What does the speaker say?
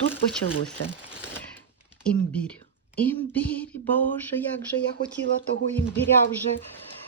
Тут почалося. Імбір. Імбір, Боже, як же я хотіла того імбіря вже.